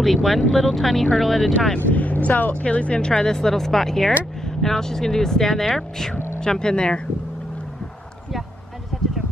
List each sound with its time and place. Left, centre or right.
0.0 s speech: centre
1.9 s speech: left
2.6 s speech: left
3.0 s speech: centre
6.1 s vehicle: left
6.4 s speech: centre
8.9 s a sound: centre